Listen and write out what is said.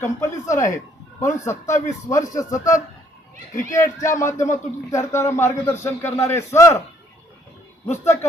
Company sir आहेत, म्हणून 27 वर्ष सतत क्रिकेटच्या माध्यमातून विद्यार्थ्यांना मार्गदर्शन करणारे सर नुसतं.